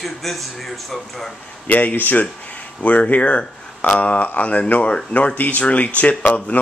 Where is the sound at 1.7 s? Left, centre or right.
Left.